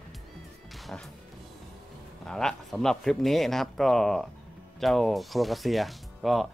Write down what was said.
เอาละสำหรับคลิปนี้นะครับก็เจ้าโคโลคาเซียก็